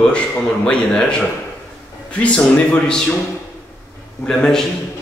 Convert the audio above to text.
Pendant le Moyen-Âge, puis son évolution où la magie